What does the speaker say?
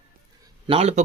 நாலு.